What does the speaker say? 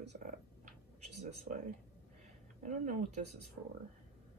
Is that, which is this way. I don't know what this is for.